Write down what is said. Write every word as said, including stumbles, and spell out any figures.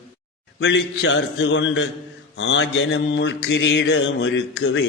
വെളിച്ചാർത്തുകൊണ്ട് ആ ജനം മുൾക്കിരീടമൊരുക്കവേ.